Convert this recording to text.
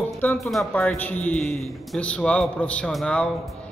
Tanto na parte pessoal, profissional.